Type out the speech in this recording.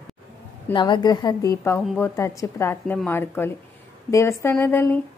ನವಗ್ರಹ ದೀಪ 9 ಹಚ್ಚಿ ಪ್ರಾರ್ಥನೆ ಮಾಡ್ಕೊಳ್ಳಿ. ದೇವಸ್ಥಾನದಲ್ಲಿ.